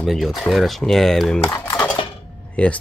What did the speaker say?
Będzie otwierać, nie wiem. Jest.